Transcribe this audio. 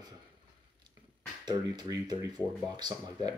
33, 34 bucks, something like that.